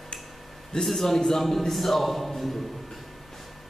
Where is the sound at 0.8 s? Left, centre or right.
Centre.